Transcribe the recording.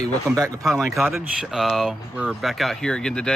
Welcome back to Pineland Cottage. We're back out here again today.